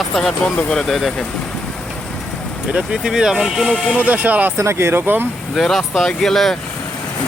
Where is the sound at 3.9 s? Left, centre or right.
Right.